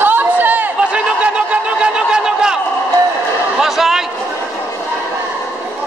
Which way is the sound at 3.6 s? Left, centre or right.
Centre.